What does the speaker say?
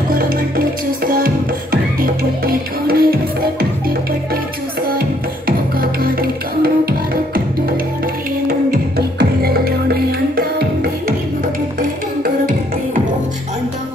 కొరమంటూ చూస్తారు, పట్టి పుట్టి కోని వస్తే పట్టి పట్టి చూస్తారు. ఒక కాదు కౌను కాదు కట్టులోన ఏముంది, మీ కళ్ళల్లోనే అంతా ఉంది. మీ మగ బుద్ధి వంకర బుద్ధి అంతా.